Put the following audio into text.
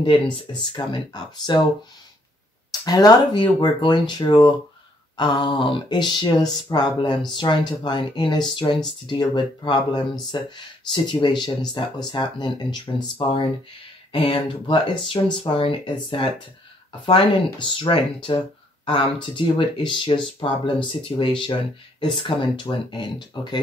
Endings is coming up. So a lot of you were going through issues, problems, trying to find inner strength to deal with problems, situations that was happening and transpiring. And what is transpiring is that finding strength to deal with issues, problems, situation is coming to an end. Okay.